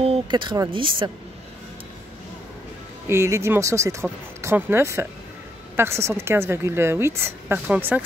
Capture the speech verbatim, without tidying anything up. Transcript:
quatre-vingt-dix. Et les dimensions, c'est trente-neuf par soixante-quinze virgule huit par trente-cinq.